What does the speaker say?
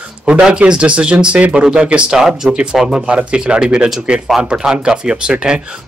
हुड्डा के इस डिसीजन से बड़ौदा के स्टार, जो कि फॉर्मर भारत के खिलाड़ी भी रह चुके इरफान पठान, काफी अपसेट हैं।